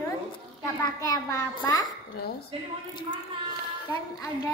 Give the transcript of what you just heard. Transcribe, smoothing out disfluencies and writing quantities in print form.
Gak pakai apa-apa. Terus? Dan ada.